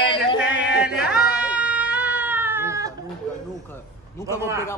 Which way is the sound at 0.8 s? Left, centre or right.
Centre.